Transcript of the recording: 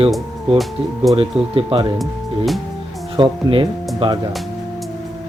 গড়ে তুলতে পারেন এই স্বপ্নের বাগান।